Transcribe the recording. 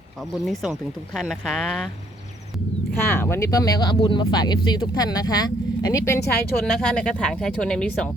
ขอบุญนี้ส่งถึงทุกท่านนะคะ ค่ะ วันนี้ป้าแมวก็เอาบุญมาฝาก FC ทุกท่านนะคะ อันนี้เป็นชายชนนะคะ ในกระถางชายชนเนี่ยมีสอง